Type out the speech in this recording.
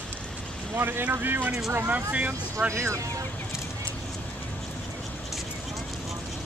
You want to interview any real Memphians? Right here.